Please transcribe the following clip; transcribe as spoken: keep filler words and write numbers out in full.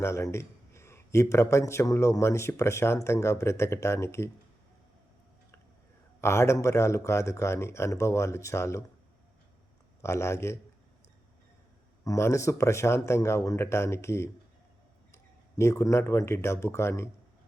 వందనాలండి. ఈ ప్రపంచంలో మనిషి ప్రశాంతంగా బ్రతకటానికి ఆడంబరాలు కాదు, కానీ అనుభవాలు చాలు. అలాగే మనసు ప్రశాంతంగా ఉండటానికి నీకున్నటువంటి డబ్బు కానీ.